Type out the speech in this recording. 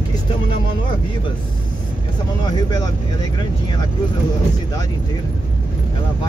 Aqui estamos na Manoel Ribas. Essa Manoel Ribas, ela é grandinha, ela cruza a cidade inteira. Ela vai